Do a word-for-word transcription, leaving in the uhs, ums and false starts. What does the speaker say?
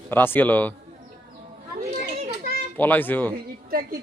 রাস গেল, পলাইছে ও।